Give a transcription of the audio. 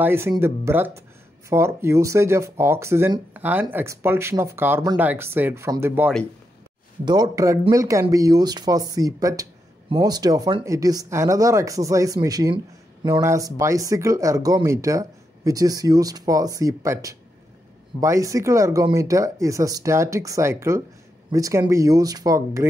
Analyzing the breath for usage of oxygen and expulsion of carbon dioxide from the body. Though treadmill can be used for CPET, most often it is another exercise machine known as bicycle ergometer which is used for CPET. Bicycle ergometer is a static cycle which can be used for